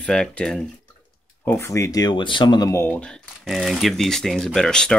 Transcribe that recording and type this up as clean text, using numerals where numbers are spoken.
And hopefully deal with some of the mold and give these things a better start.